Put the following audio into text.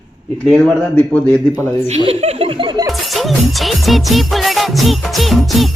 ఇట్లా ఏది పడితే అది తిప్పొద్దు, ఏది తిప్పాలి అదే తిప్పాలి. చీ చీ చీ బుల్లడా చీ చీ చీ.